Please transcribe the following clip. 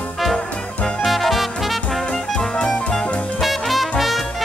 (no speech)